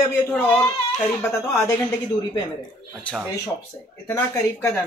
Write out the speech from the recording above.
अब ये थोड़ा और करीब बताता हूँ, आधे घंटे की दूरी पे है मेरे। अच्छा। मेरे शॉप से इतना करीब का जाना।